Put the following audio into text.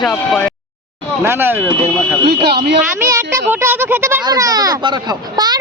সব করে। না না, বৌমা খাবে। আমি একটা গোটা তো খেতে পারবো না। পারো, খাও।